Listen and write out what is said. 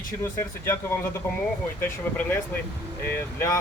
Від щирого серця дякую вам за допомогу і те, що ви принесли для.